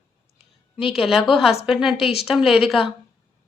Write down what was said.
నీకెలాగో husband అంటే ఇష్టం లేదుగా.